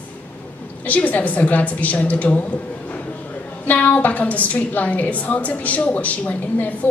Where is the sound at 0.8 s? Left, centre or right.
Left.